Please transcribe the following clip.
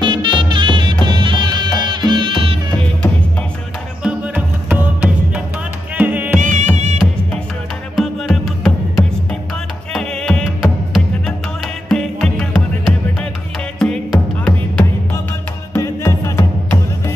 মিষ্টি সোনার বাবার মতো মিষ্টি পান খেয়ে, মিষ্টি সোনার বাবার মতো মিষ্টি পান খেয়ে, সেখানে তোহে দেখে কেমন ঢেব ঢেবিয়েছে। আমি তাই তো বলছুল বেঁধে সাজে।